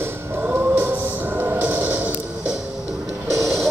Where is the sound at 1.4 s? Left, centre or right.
Right.